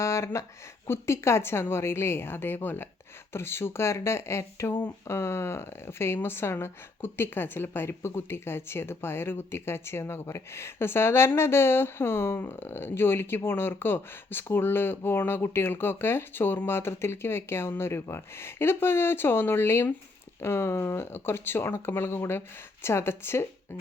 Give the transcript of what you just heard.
സാധാരണ കുത്തിക്കാച്ചാന്ന് പറയില്ലേ, അതേപോലെ തൃശ്ശൂർക്കാരുടെ ഏറ്റവും ഫേമസാണ് കുത്തിക്കാച്ചൽ. പരിപ്പ് കുത്തിക്കാച്ചിയത്, പയറ് കുത്തിക്കാച്ചിയതെന്നൊക്കെ പറയും. സാധാരണ അത് ജോലിക്ക് പോണവർക്കോ സ്കൂളിൽ പോണ കുട്ടികൾക്കോ ഒക്കെ ചോറും പാത്രത്തിലേക്ക് വെക്കാവുന്ന ഒരു വിഭവമാണ്. ഇതിപ്പോൾ ചുവന്നുള്ളിയും കുറച്ച് ഉണക്കമുളകും കൂടെ ചതച്ച്.